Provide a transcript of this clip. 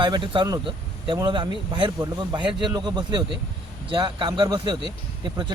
Biometric चालू नव्हतं, त्यामुळे आम्ही बाहेर पडलो. पण बाहेर जे लोक बसले होते, ज्या कामगार बसले होते, ते प्रचंड.